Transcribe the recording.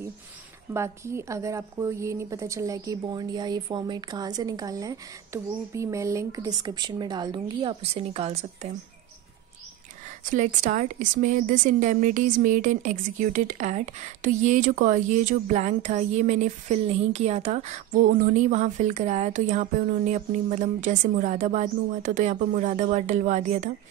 बाकी अगर आपको ये नहीं पता चल रहा है कि बॉन्ड या ये फॉर्मेट कहाँ से निकालना है तो वो भी मैं लिंक डिस्क्रिप्शन में डाल दूँगी, आप उससे निकाल सकते हैं। So let's start. इसमें है this indemnity is made and executed at. तो ये जो ब्लैंक था ये मैंने फिल नहीं किया था, वो उन्होंने ही वहाँ फिल कराया। तो यहाँ पे उन्होंने अपनी मतलब जैसे मुरादाबाद में हुआ था तो यहाँ पर मुरादाबाद डलवा दिया था।